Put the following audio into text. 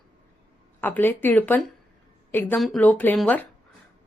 आपले तीळ पण एकदम लो फ्लेमवर.